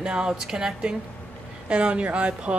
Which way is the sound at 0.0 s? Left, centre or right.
Centre.